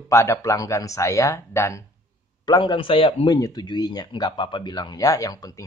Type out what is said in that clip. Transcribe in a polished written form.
Kepada pelanggan saya dan pelanggan saya menyetujuinya. Nggak apa-apa bilang ya, yang penting.